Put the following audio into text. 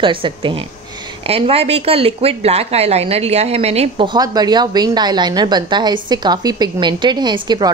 कर सकते हैं। NY Bae का liquid black eyeliner लिया है मैंने, बहुत बढ़िया विंग्ड आईलाइनर बनता है इससे, काफ़ी पिगमेंटेड हैं इसके।